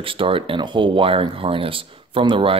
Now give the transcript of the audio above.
Start and a whole wiring harness from the